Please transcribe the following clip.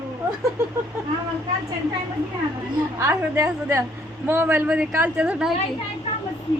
आम्हाला कालच्या टाइमच नाही आला. असू द्या, असू द्या, मोबाईल मध्ये कालच्या नाही की. काय कामच नाही.